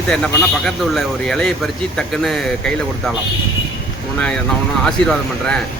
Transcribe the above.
என்ன பண்ணால் பக்கத்தில் உள்ள ஒரு இலையை பறித்து டக்குன்னு கையில் கொடுத்தாலாம். நான் உன்னை ஆசீர்வாதம் பண்ணுறேன்.